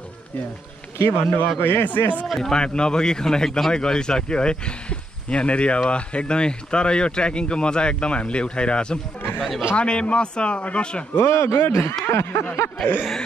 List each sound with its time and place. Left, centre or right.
0.9 s a man's voice: left
2.0 s speech: left
2.2 s speech: centre
2.5 s a man's voice: centre
9.4 s speech: centre
9.8 s speech: left
11.1 s a man's voice: left
12.1 s a sound: left